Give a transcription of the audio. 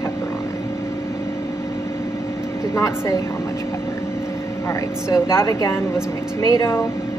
Pepper on it. It did not say how much pepper. All right, so that again was my tomato.